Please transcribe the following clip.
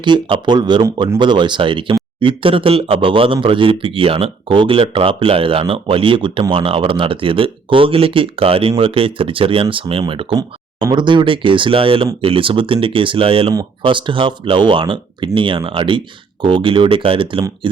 അപ്പോൾ വെറും 9 വയസ്സായിരിക്കും. ഇത്തരത്തിൽ അപവാദം പ്രചരിപ്പിക്കുകയാണ്. കോകില ട്രാപ്പിലായതാണ്. വലിയ കുറ്റമാണ് അവർ നടത്തിയത്. കോകിലയ്ക്ക് കാര്യങ്ങളൊക്കെ തിരിച്ചറിയാൻ സമയമെടുക്കും. അമൃതയുടെ കേസിലായാലും എലിസബത്തിന്റെ കേസിലായാലും first half love ആണ്, പിന്നെയാണ് അടി. കോകിലയുടെ കാര്യത്തിലും.